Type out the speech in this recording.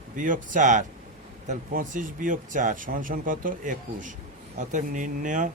বিয়োগ 4, তাহলে 25 বিয়োগ 4 সমান সমান কত? 21। অতএব নির্ণয়।